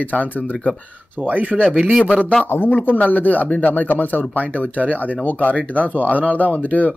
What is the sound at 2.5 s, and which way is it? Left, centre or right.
Speech, left.